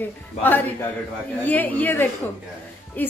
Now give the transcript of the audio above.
और ये देखो।